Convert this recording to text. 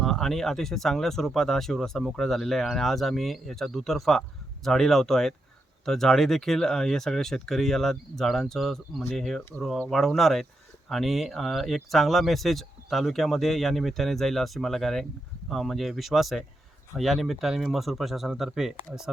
आणि अतिशय चांगल्या स्वरूपात हा शिवरस्ता मोकळा झालेला आहे आणि आज आम्ही याच्या दुतर्फा झाडी लावतो आहेत. तर झाडे देखील हे सगळे शेतकरी याला झाडांचं म्हणजे हे वाढवणार आहेत आणि एक चांगला मेसेज तालुक्यामध्ये या निमित्ताने जाईल अशी मला म्हणजे विश्वास आहे. या निमित्ताने मी महसूल प्रशासनातर्फे.